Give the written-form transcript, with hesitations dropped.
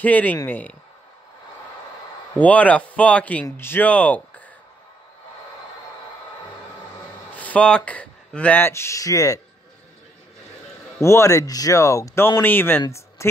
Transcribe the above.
Kidding me? What a fucking joke. Fuck that shit. What a joke. Don't even